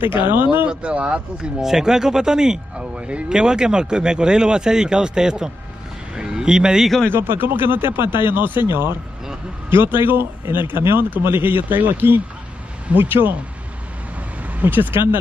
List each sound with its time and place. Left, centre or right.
0.0 s speech: right
0.7 s speech: right
1.6 s speech: centre
7.1 s speech: right
11.2 s speech: right
14.5 s speech: right